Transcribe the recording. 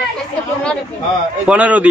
15 দিন।